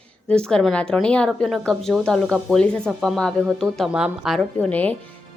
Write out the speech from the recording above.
દુષ્કર્મના ત્રણેય આરોપીઓનો કબજો તાલુકા પોલીસને સોંપવામાં આવ્યો હતો. તમામ આરોપીઓને.